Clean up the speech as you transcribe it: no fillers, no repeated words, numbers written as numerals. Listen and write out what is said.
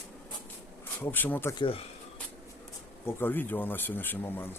В общем, отаке пока відео на сьогоднішній момент.